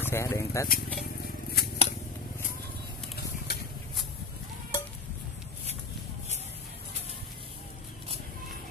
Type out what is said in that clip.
Xe để ăn Tết.